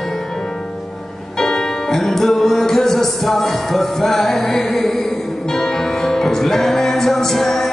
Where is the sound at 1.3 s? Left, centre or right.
Centre.